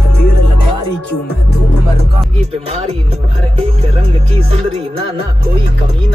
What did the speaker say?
देर लगा रही क्यों मैं धूप में रुका की बीमारी न्यू हर एक रंग की सुंदरी ना ना कोई कमी।